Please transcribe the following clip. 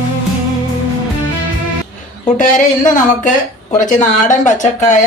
കൂട്ടുകാരെ, ഇന്ന് നമുക്ക് കുറച്ച് നാടൻ പച്ചക്കായ